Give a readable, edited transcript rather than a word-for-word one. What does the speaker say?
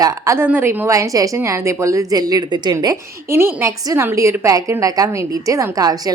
അതൊന്ന് റിമൂവ് ആയതിനു ശേഷം ഞാൻ ഇതേപോലെ ഒരു ജെല്ല് എടുത്തിട്ടുണ്ട്. ഇനി നെക്സ്റ്റ് നമ്മുടെ ഈ ഒരു പാക്ക് ഉണ്ടാക്കാൻ വേണ്ടിയിട്ട് നമുക്ക് ആവശ്യമുള്ള